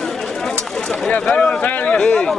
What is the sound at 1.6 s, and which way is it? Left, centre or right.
Speech, left.